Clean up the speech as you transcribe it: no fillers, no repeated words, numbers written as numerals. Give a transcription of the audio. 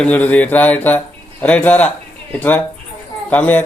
చూడు, ఇట్రా ఇట్రా, అరే ఇట్రా రా, ఇట్రా, కమ్ here.